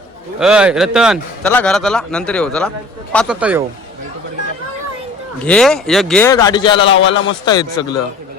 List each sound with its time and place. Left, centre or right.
0.3 s a man's voice: centre
5.4 s a man's voice: centre
6.8 s a man's voice: left
7.1 s speech: centre